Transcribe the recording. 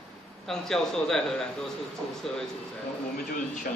当教授在荷兰都是住社会住宅。我们就是想。